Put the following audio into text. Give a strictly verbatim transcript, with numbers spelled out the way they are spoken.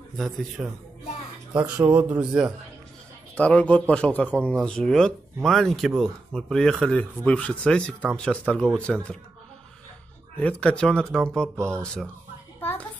Да ты чё? Да. Так что вот, друзья, второй год пошел, как он у нас живет. Маленький был. Мы приехали в бывший Цесик, там сейчас торговый центр. И этот котенок нам попался. Папа.